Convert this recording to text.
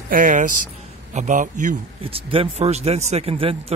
Ass about you. It's them first, then second, then third.